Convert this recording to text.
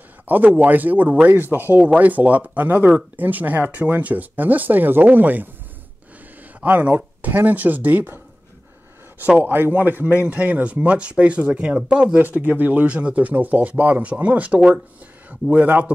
Otherwise, it would raise the whole rifle up another inch and a half, 2 inches. And this thing is only, I don't know, 10 inches deep. So I want to maintain as much space as I can above this to give the illusion that there's no false bottom. So I'm going to store it without the